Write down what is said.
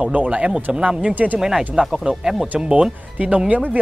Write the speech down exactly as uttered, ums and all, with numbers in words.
Khẩu độ là f một chấm năm, nhưng trên chiếc máy này chúng ta có khẩu độ f một chấm bốn thì đồng nghĩa với việc.